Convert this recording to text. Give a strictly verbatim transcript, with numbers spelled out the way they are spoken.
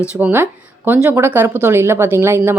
வச்சுக்கோங்க. கொஞ்சம் கூட கருப்பு தோல் இல்லை பார்த்தீங்களா? இந்த.